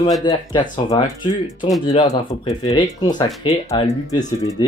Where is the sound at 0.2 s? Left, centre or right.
Centre.